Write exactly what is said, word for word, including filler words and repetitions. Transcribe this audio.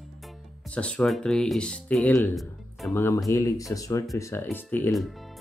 Sa Swertre S T L, sa mga mahilig sa swerte sa S T L.